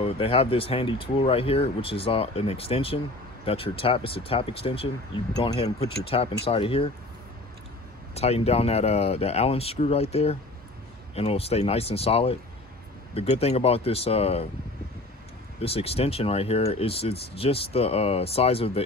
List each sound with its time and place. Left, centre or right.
0.0 s speech: centre
8.1 s speech: left
15.6 s speech: centre